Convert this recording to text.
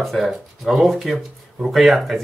Головки, рукоятка.